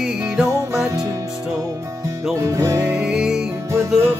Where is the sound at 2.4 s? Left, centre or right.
Right.